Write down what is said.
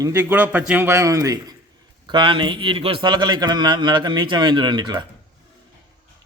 ఇంటికి కూడా పశ్చిమ భయం ఉంది, కానీ వీటికి వచ్చే తలకలు ఇక్కడ నడక నీచమైంది చూడండి ఇట్లా.